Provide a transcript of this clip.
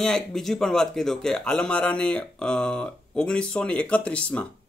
અહીંયા એક બીજી પણ વાત કહી દઉં કે આલમારાને 1931માં.